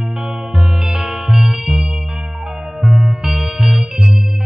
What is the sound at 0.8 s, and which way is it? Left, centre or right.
Music, centre.